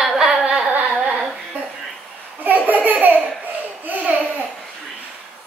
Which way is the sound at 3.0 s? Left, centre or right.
Right.